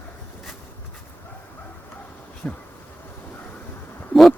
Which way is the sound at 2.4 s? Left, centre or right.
Left.